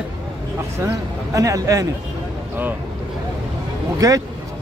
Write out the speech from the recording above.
أحسن أنا قلقانة. وجيت.